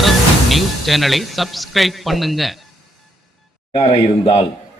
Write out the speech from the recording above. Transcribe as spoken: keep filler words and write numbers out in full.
News சேனலை subscribe பண்ணுங்க. அதிகாரம் இருந்தால்.